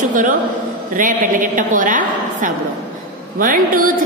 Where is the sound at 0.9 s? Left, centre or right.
Right.